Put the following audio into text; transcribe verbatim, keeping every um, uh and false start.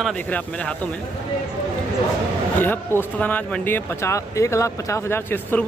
देख रहे हैं आप मेरे हाथों में, यह पोस्ता दाना आज मंडी में पचास एक लाख पचास हज़ार छः सौ।